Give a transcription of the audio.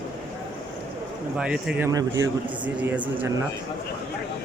বাইরে থেকে আমরা ভিডিও করতেছি রিয়াজুল জান্নাত।